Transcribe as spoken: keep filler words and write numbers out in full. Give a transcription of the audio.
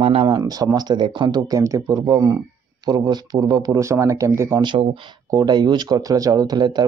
ମାନେ ସମସ୍ତେ ଦେଖନ୍ତୁ କେମିତି ପୂର୍ବ ପୂର୍ବ ପୂର୍ବପୁରୁଷମାନେ କେମିତି କ'ଣ ସବୁ କେଉଁଟା ୟୁଜ୍ କରୁଥିଲେ, ଚଳୁଥିଲେ। ତାର।